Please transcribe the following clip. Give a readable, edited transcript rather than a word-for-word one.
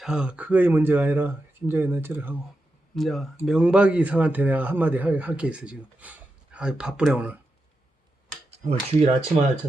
자, 그거의 문제가 아니라 김정일은 저렇게 하고. 이제 명박이 성한테 내가 한마디 할 게 있어, 지금. 아, 바쁘네, 오늘. 오늘 주일 아침.